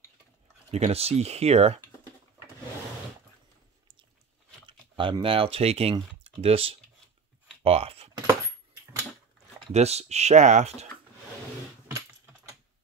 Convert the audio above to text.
You're going to see here, I'm now taking this off. This shaft